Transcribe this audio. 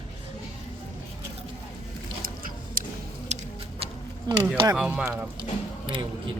เดี๋ยวเข้ามาครับนี่กูกิน